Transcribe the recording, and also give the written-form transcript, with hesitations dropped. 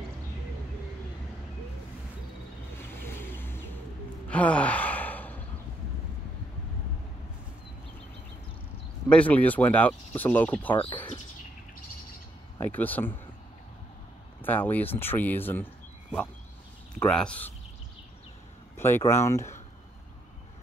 Basically just went out. It was a local park, like with some valleys and trees and, well, grass. Playground.